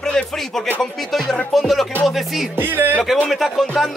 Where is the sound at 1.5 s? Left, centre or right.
Centre.